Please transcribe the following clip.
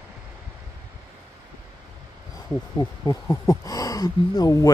No way.